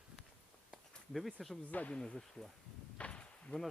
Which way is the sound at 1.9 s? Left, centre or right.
Centre.